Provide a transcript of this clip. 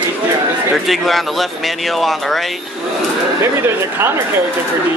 Dirt Diggler on the left, Manio on the right. Maybe there's a counter character for